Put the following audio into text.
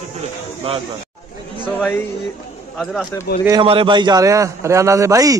बस बस। सो भाई आधे रास्ते पहुंच गए, हमारे भाई जा रहे हैं हरियाणा से। भाई।